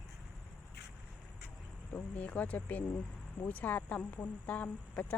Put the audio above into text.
ตรงนี้ก็จะเป็นบูชาตำพลตามประจ